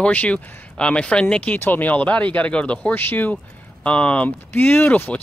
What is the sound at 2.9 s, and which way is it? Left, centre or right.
Speech, left.